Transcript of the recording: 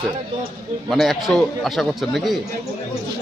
মানে 100 আশা করছেন নাকি?